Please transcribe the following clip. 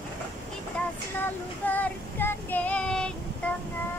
Kita selalu bergandeng tangan.